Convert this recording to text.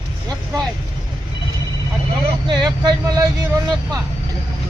61. આ 14 ને 61માં લઈ ગઈ રોનકમાં.